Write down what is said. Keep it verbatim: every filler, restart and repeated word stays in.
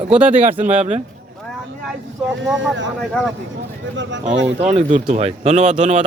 কোথায় থেকে আসছেন ভাই আপনি? ও তো অনেক দূর তো ভাই। ধন্যবাদ, ধন্যবাদ।